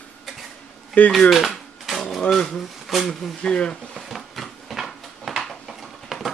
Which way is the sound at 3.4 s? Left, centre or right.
Centre.